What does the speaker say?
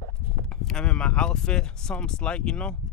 I'm in my outfit, something slight, you know.